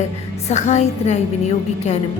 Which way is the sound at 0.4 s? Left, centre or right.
Left.